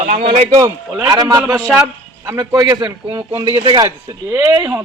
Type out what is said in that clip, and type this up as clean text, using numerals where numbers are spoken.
আসসালামু আলাইকুম। আরে মাতবর সাহেব, আপনি কই গেছেন? কোন দিকে থেকে আইতেছেন? এই।